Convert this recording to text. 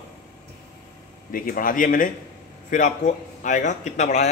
देखिए बढ़ा दिया मैंने, फिर आपको आएगा कितना बढ़ाया।